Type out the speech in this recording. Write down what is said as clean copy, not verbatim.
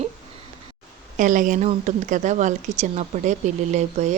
ఎలాగైనా ఉంటుంది కదా, వాళ్ళకి చిన్నప్పుడే పెళ్ళిళ్ళు అయిపోయి.